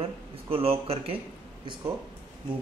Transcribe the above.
इसको लॉक करके इसको मूव।